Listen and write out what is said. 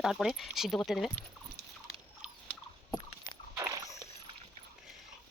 তারপরে সিদ্ধ করতে দেবে।